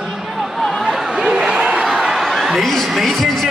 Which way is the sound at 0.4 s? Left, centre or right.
Centre.